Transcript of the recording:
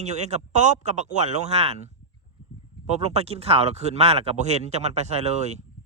อยู่เองก็ป๊บกับบักอ้วนลงฮ้าน ป๊บลงไปกินข้าวแล้วขึ้นมาแล้วก็บ่เห็น จักมันไปไสเลย